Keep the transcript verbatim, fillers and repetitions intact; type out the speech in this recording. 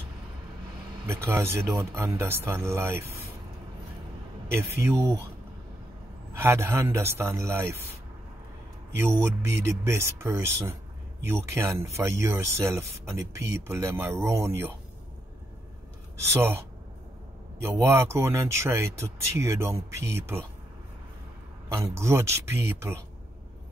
Because you don't understand life. If you had understand life, you would be the best person you can for yourself and the people them around you. So, you walk around and try to tear down people and grudge people.